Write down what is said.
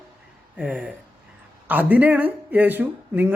അതിനെയാണ് യേശു നിങ്ങൾ.